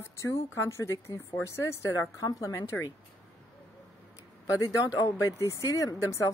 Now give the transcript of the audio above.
Two contradicting forces that are complementary, but they don't all, but they see themselves.